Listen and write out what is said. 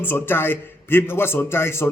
สนใจ พิมพ์คำว่าสนใจสน